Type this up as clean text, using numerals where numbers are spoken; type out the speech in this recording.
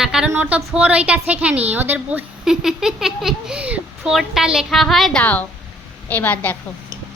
কারণ ওর তো ফোর ওইটা শেখেনি, ওদের বই ফোরটা লেখা হয়। দাও এবার দেখো।